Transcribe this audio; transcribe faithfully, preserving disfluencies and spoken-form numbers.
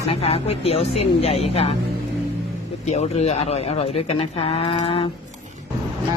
นะคะก๋วยเตี๋ยวเส้นใหญ่ค่ะ ก๋วยเตี๋ยวเรืออร่อยอร่อยด้วยกันนะคะ